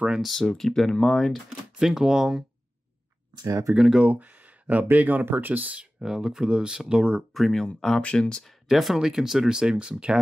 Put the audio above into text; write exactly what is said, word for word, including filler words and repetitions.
Friends, so keep that in mind. Think long. Uh, if you're gonna go uh, big on a purchase, uh, look for those lower premium options. Definitely consider saving some cash.